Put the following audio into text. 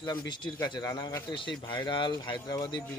বৃষ্টির কাছে রানাঘাটের সেই ভাইরাল হায়দ্রাবাদি।